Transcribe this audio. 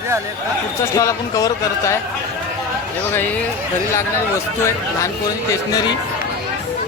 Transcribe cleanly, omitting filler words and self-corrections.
पुढचा स्टॉल आपण कव्हर करत आहे. हे बघा, हे घरी लागणारी वस्तू आहे, लहान पोरांची स्टेशनरी.